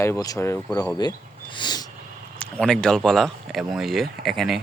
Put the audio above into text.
বছরের উপরে হবে। অনেক ডালপালা। এবং এই যে এখানে।